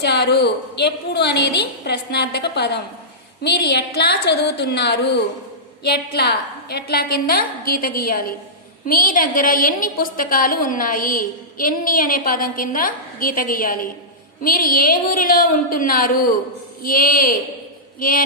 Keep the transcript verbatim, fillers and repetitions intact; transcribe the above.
వచ్చారు? ఎప్పుడు అనేది ప్రశ్నార్థక పదం. మీరు ఎట్లా చదువుతున్నారు? ఎట్లా, ఎట్లా కింద గీత గీయాలి. మీ దగ్గర ఎన్ని పుస్తకాలు ఉన్నాయి? ఎన్ని అనే పదం కింద గీత గీయాలి. మీరు ఏ ఊరిలో ఉంటున్నారు? ఏ ఏ.